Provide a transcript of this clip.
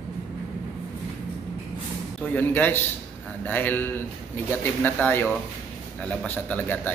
So yun guys, dahil negative na tayo, lalabas na talaga tayo.